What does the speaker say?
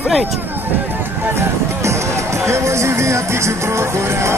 Frente. Eu hoje vim aqui te procurar.